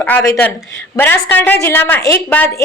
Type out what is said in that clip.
આવેદન. બનાસકાંઠા જિલ્લામાં એક બાદ.